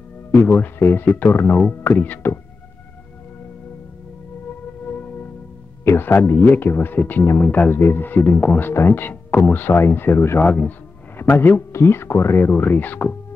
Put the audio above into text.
E você se tornou Cristo. Eu sabia que você tinha muitas vezes sido inconstante, como soem ser os jovens, mas eu quis correr o risco.